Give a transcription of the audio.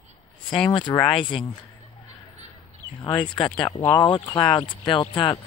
Same with rising. Always got that wall of clouds built up.